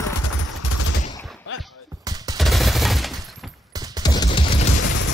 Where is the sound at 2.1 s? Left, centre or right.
Centre.